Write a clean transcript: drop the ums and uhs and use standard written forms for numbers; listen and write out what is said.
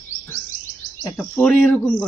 একটা পরি এরকম।